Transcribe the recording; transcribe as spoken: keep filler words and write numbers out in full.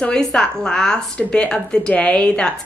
It's always that last bit of the day that's